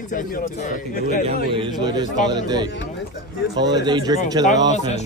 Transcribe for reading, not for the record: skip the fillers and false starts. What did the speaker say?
Fucking do it, gamble. It is what it is. Call it a day. Call it a day, jerk each other off, and.